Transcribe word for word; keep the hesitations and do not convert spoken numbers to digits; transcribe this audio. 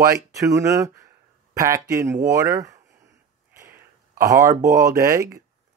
White tuna packed in water, a hard-boiled egg.